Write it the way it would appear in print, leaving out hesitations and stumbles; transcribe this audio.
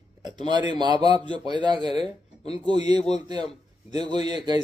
तुम्हारे माँ बाप जो पैदा करे उनको ये बोलते हम, देखो ये कैसे।